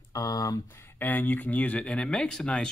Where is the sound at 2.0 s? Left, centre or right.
Centre.